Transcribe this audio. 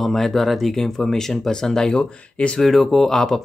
हमारे द्वारा दी गई इन्फॉर्मेशन पसंद आई हो। इस वीडियो को आप।